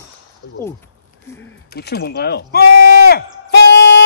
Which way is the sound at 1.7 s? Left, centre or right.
Left.